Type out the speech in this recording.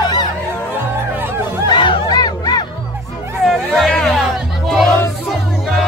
Con su.